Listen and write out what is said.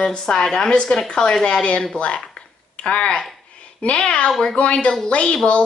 Inside. I'm just going to color that in black. All right. Now we're going to label